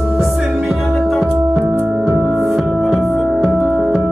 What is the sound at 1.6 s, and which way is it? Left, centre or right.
Music, right.